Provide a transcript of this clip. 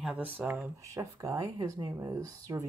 We have this chef guy. His name is Servi.